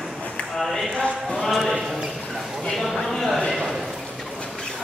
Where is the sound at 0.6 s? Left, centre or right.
Centre.